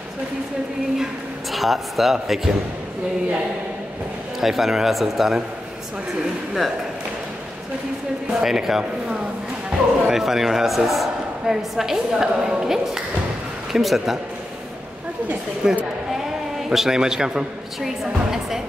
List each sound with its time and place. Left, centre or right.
1.5 s a man's voice: centre
4.4 s a man's voice: centre
8.4 s a woman's voice: centre
15.6 s a woman's voice: centre
16.1 s bleat: centre
17.7 s a woman's voice: centre